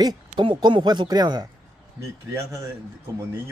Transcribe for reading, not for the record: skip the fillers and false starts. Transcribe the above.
¿Sí? ¿Cómo fue su crianza? Mi crianza como niño.